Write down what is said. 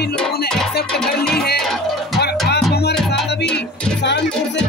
लोगों ने एक्सेप्ट कर ली है। और आप हमारे साथ अभी सहारनपुर से।